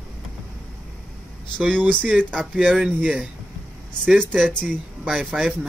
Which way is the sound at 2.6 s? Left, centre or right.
Centre.